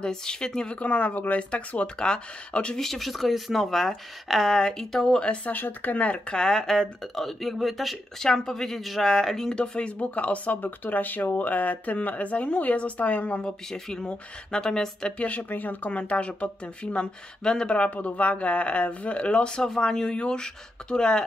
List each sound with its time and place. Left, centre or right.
0.0 s speech: centre
0.7 s speech: left
2.0 s speech: left
2.7 s speech: centre
5.4 s speech: left
6.3 s speech: centre
8.2 s speech: centre
9.6 s speech: left
13.4 s speech: centre
15.1 s speech: left
15.9 s speech: left